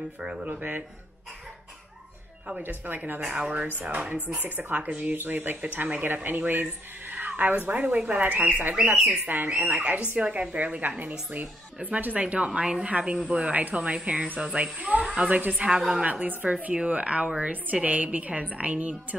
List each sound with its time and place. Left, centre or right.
0.2 s a woman's voice: right
0.5 s speech: right
2.6 s speech: right
3.3 s speech: centre
3.6 s speech: right
5.6 s speech: right
8.9 s speech: centre
9.2 s a woman's voice: right